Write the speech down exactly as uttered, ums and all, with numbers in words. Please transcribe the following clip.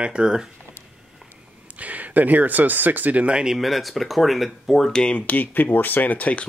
Or then here it says sixty to ninety minutes, but according to Board Game Geek, people were saying it takes